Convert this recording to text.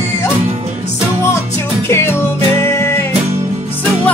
So won't you kill me? So